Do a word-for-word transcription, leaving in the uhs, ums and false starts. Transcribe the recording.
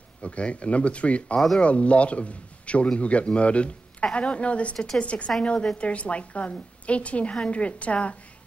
Okay. And number three, are there a lot of children who get murdered? I, I don't know the statistics. I know that there's like um, eighteen hundred uh,